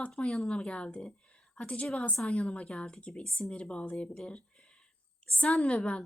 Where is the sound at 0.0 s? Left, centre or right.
Centre.